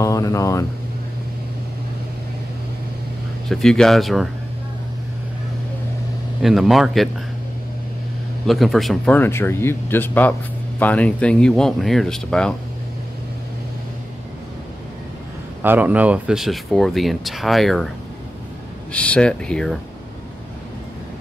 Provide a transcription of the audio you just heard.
On and on. So if you guys are in the market looking for some furniture, you just about find anything you want in here, just about. I don't know if this is for the entire set here.